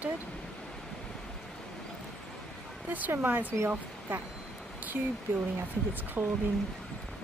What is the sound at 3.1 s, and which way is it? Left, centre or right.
Speech, right.